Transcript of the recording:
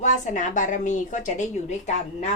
วาสนาบารมีก็จะได้อยู่ด้วยกันนะ